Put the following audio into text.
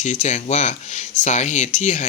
ชี้แจงว่าสาเหตุที่หาย